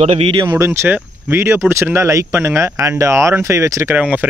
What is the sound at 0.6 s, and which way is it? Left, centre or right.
Speech, right.